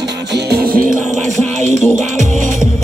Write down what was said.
Gatinha, se não vai sair do galope.